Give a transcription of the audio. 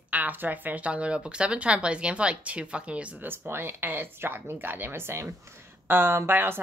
after I finish Danganronpa, because I've been trying to play this game for like 2 fucking years at this point, and it's driving me goddamn insane. But I also